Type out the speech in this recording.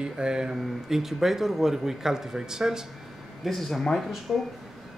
Incubator where we cultivate cells. This is a microscope.